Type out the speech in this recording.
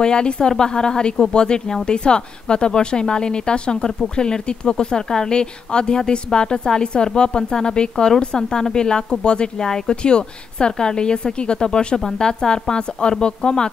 42 अर्ब हाराहारीको बजेट ल्याउँदैछ। गत वर्ष एमाले नेता शंकर पोखरेल नेतृत्वको सरकारले अध्यादेशबाट 40 अर्ब 95 करोड 97 लाखको बजेट ल्याएको थियो। सरकारले यसअघि गत वर्षभन्दा 4-5 अर्ब कम।